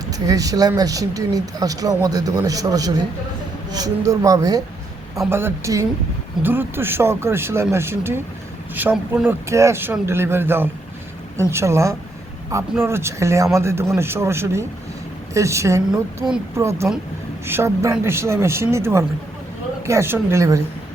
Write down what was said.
থেকে সেলাই মেশিনটি নিতে আসলো আমাদের দোকানে সরাসরি। সুন্দরভাবে আমাদের টিম দ্রুত সহকারে সেলাই মেশিনটি সম্পূর্ণ cash on delivery দেওয়া হলো। ইনশাল্লাহ আপনারা চাইলে আমাদের দোকানে সরাসরি এসে নতুন পুরাতন সব ব্র্যান্ডের সেলাই মেশিন নিতে পারবেন cash on delivery.